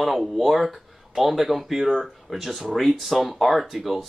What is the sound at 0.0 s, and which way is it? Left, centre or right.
Speech, centre.